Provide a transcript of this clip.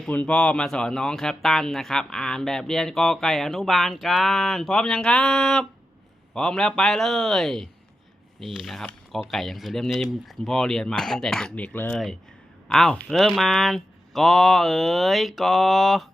คุณพ่อมาสอนน้องแคปตันนะครับ อ่านแบบเรียนกอไก่อนุบาลกันพร้อมยังครับ พร้อมแล้วไปเลย นี่นะครับกอไก่หนังสือเล่มนี้คุณพ่อเรียนมาตั้งแต่เด็กๆเลย เอาเริ่มอ่านกอเอ๋ยกอ